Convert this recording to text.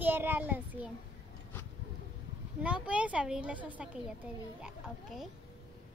Ciérralos bien. No puedes abrirlos hasta que yo te diga, ¿ok?